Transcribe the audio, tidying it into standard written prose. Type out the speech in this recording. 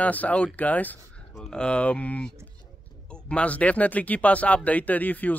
Us out, guys. Must definitely keep us updated if you